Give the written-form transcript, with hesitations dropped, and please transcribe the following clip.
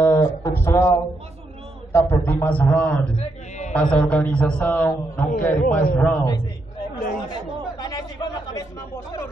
O pessoal está a pedir mais round, mas a organização não quer mais round.